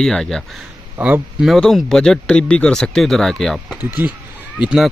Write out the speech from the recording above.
ही आ गया। अब मैं बताऊँ, बजट ट्रिप भी कर सकते हो इधर आके आप, क्योंकि इतना।